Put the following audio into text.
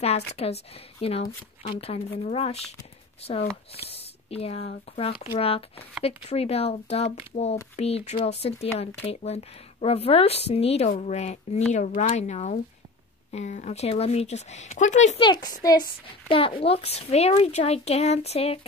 Fast because, you know, I'm kind of in a rush. So, yeah, Krokorok, Victreebel, Double, Beedrill, Cynthia, and Caitlin. Reverse Nidorino. And, okay, let me just quickly fix this. That looks very gigantic.